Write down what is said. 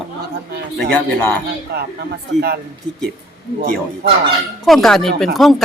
ระยะเวลา กราบนมัสการ ที่เก็บเกี่ยวอีกต่อไป โครงการนี้เป็นโครง